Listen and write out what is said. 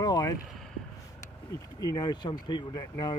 You know, some people that know.